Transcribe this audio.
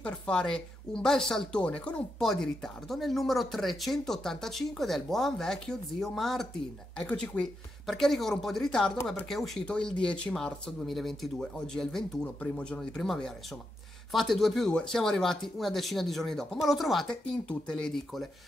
Per fare un bel saltone con un po' di ritardo nel numero 385 del buon vecchio zio Martin. Eccoci qui. Perché dico con un po' di ritardo? Ma perché è uscito il 10 marzo 2022. Oggi è il 21, primo giorno di primavera, insomma. Fate 2 più 2, siamo arrivati una decina di giorni dopo, ma lo trovate in tutte le edicole.